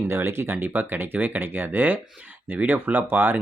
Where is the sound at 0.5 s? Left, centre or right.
Right.